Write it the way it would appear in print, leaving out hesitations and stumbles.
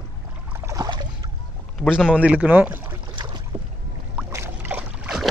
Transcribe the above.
பிடிச்சி நம்ம வந்து இழுக்கணும்.